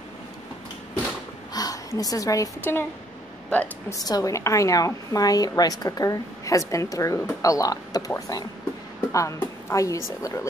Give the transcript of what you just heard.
And this is ready for dinner, but I'm still waiting. I know, my rice cooker has been through a lot, the poor thing. I use it literally.